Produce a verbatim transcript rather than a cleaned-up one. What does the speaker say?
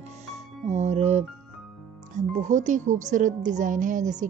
और बहुत ही खूबसूरत डिज़ाइन है, जैसे।